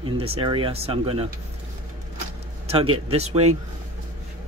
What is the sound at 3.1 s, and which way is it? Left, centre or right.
Speech, right.